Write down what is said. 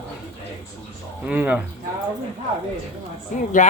อืม เอาขึ้นผ้าเว้ย ยา